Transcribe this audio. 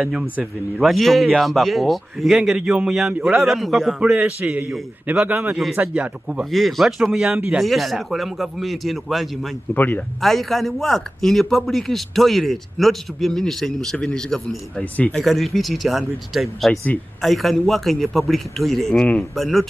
Nnyo Museveni, lwaki tomuyambako ng'engeri gy'omuyambye? Olaba batuuka ku pressure eyo ne bagamba nti omusajja atukuba. Lwaki tomuyambira ddala? Naye Sirikola mu gavumenti eno kuba ngimanyi. Mpulira. I can work in a public toilet, not to be a minister in Museveni's government. I see. I can repeat it 100 times. I see. I can work in a public toilet, but not.